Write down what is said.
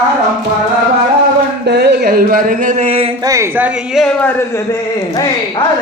பல பல வண்டுகள் வருகுதே, சகியே வருகுதே.